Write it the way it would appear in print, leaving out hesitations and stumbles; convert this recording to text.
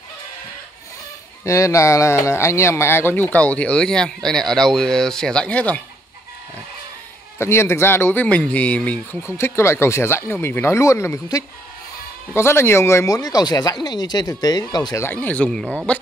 Nên là anh em mà ai có nhu cầu thì ới cho em. Đây này, ở đầu xẻ rãnh hết rồi. Đấy. Tất nhiên thực ra đối với mình thì mình không thích cái loại cầu xẻ rãnh đâu, mình phải nói luôn là mình không thích. Có rất là nhiều người muốn cái cầu xẻ rãnh này, nhưng trên thực tế cái cầu xẻ rãnh này dùng nó bất.